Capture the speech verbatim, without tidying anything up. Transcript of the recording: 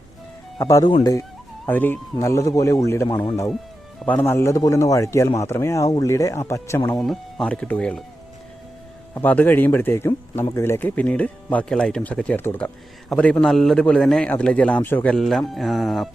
അപ്പോൾ അതുകൊണ്ട് അതിൽ നല്ലതുപോലെ ഉള്ളിയുടെ മണമുണ്ടാവും. അപ്പോൾ അത് നല്ലതുപോലെ ഒന്ന് വഴറ്റിയാൽ മാത്രമേ ആ ഉള്ളിയുടെ ആ പച്ച മണമൊന്ന് മാറിക്കിട്ടുകയുള്ളൂ. അപ്പോൾ അത് കഴിയുമ്പോഴത്തേക്കും നമുക്കിതിലേക്ക് പിന്നീട് ബാക്കിയുള്ള ഐറ്റംസൊക്കെ ചേർത്ത് കൊടുക്കാം. അപ്പോൾ ഇതിപ്പോൾ നല്ലതുപോലെ തന്നെ അതിലെ ജലാംശമൊക്കെ എല്ലാം ആ,